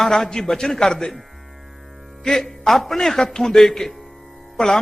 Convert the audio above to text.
مہاراج جی بچن کردے نیں کہ اپنے ہتھوں دے کے۔ بھلا۔